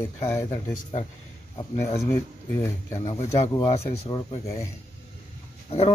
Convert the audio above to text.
देखा है इधर डिस्क अपने अजमेर ये क्या नाम है जागुवास इस रोड पर गए हैं। अगर।